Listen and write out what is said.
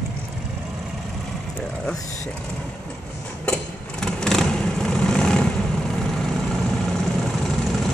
Oh, shit.